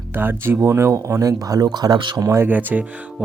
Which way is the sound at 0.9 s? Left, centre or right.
Right.